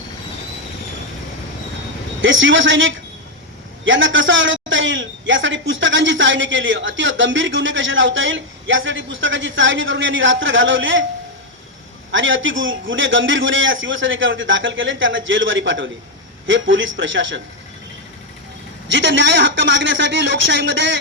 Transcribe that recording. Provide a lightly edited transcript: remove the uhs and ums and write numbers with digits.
हे शिवसैनिक यांना कसं अडवता येईल यासाठी पुस्तकांची चाळणी केली. अति गंभीर गुन्हे कसे लावता येईल यासाठी पुस्तकांची चाळणी करून यांनी रात्र घालवली आणि अति गुन्हे, गंभीर गुन्हे या शिवसैनिकांवरती दाखल केले आणि त्यांना जेलवारी पाठवली. हे पोलीस प्रशासन जिथे न्याय हक्क मागण्यासाठी लोकशाहीमध्ये.